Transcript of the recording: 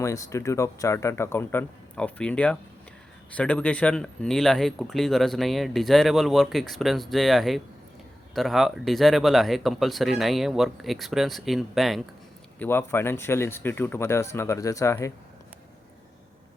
Institute of Chartered Accountant of India. Certification nil आहे, कुठलीही गरज नाही आहे. Desirable work experience जे आहे, तर हा डिझायरेबल आहे, कंपल्सरी नाही आहे. Work experience in bank किंवा फायनान्शियल इन्स्टिट्यूटमध्ये असणं गरजेचं आहे.